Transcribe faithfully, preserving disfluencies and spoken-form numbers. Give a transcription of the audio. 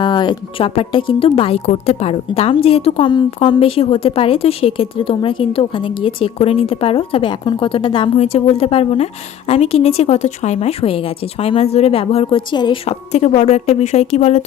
চপারটা কিন্তু বাই করতে পারো। দাম যেহেতু কম কম বেশি হতে পারে, তো সেক্ষেত্রে তোমরা কিন্তু ওখানে গিয়ে চেক করে নিতে পারো। তবে এখন কতটা দাম হয়েছে বলতে পারবো না। আমি কিনেছি গত ছয় মাস হয়ে গেছে, ছয় মাস ধরে ব্যবহার করছি। আর এর সব থেকে বড় একটা বিষয় কী বলো?